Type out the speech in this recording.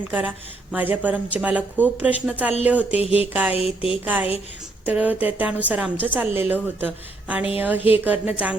करा. माझ्या परमचे मला खूप प्रश्न चालले होते, हे काय ते काय, तर त्यानुसार आमचं चाललेलं होतं आणि हे करणं चांगलं.